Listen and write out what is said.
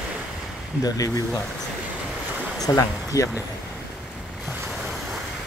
เดี๋ยวรีวิวก่อน ฝรั่งเพียบเลย